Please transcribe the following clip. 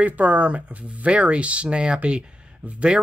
Firm, very snappy, very